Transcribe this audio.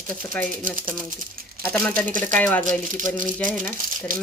तसं काही नसतं मग ते. आता म्हणतात इकडे काय वाजवायली की, पण मी जे आहे ना तर.